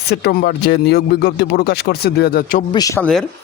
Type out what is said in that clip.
September যে নিয়োগ বিজ্ঞপ্তি প্রকাশ করছে 2024 সালের।